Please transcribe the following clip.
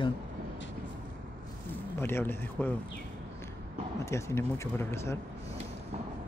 Variables de juego. Matías tiene mucho para ofrecer.